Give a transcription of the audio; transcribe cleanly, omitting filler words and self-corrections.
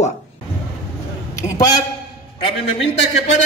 Empat, kami meminta kepada